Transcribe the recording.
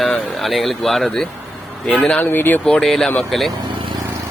ஆலயங்களுக்கு வாரது. எந்த நாளும் வீடியோ போடல மக்களே.